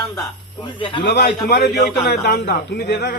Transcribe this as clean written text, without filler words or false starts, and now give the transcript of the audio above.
দুলাভাই, তোমারে দিয়া অইতো নায় ধান্দা, তুমি যে জায়গা।